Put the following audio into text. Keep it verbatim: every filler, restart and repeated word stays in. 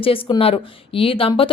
చేసుకున్నారు. ఈ దంపతులు.